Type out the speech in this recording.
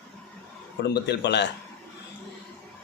குடும்பத்தில் பல.